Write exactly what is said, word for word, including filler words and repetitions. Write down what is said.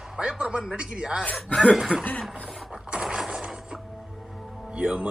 பயப்படுற மாதிரி நடிக்கிறியா?